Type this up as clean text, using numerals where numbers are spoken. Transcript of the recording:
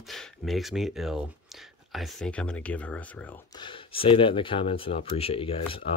Makes me ill. I think I'm going to give her a thrill. Say that in the comments and I'll appreciate you guys.